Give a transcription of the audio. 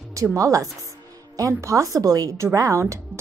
to mollusks and possibly drowned,